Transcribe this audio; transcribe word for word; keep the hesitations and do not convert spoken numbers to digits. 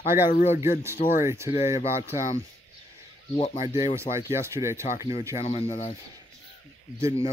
I got a real good story today about um, what my day was like yesterday, talking to a gentleman that I didn't know.